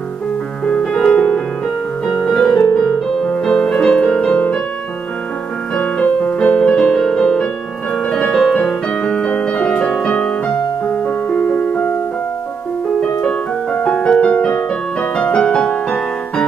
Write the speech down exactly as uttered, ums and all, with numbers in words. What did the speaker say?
(no speech)